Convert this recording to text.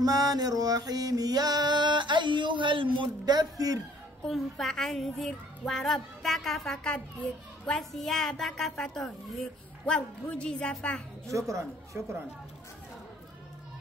الرحمن الرحيم. يا أيها المدثر. قم فأنذر وربك فكبر وثيابك فطهر والرجز فاهجر. شكرا شكرا.